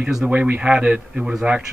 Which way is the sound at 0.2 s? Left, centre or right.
Right.